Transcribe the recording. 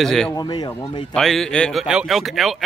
Aí é o homem aí, ó. O homem aí tá. Aí, é.